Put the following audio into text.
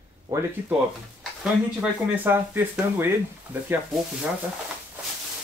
Olha que top. Então a gente vai começar testando ele daqui a pouco já, tá?